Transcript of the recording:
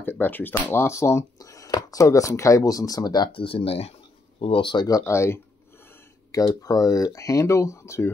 Batteries don't last long. So we've got some cables and some adapters in there. We've also got a GoPro handle to